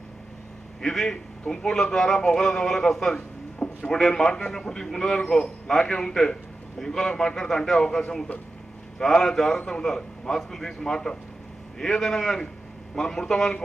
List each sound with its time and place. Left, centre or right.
0.8 s a man's voice: centre
3.5 s a sound: left
3.9 s a man's voice: centre